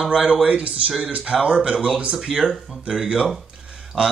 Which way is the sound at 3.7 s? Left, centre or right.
Right.